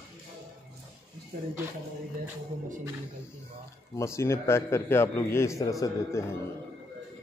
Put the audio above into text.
इस तरीके से हमारी उदयपुर को मशीन निकलती है। मशीनें पैक करके आप लोग ये इस तरह से देते हैं। ये।